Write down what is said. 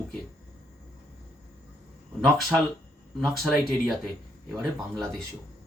বুকে, নকশালাইট এরিয়াতে, এবারে বাংলাদেশেও।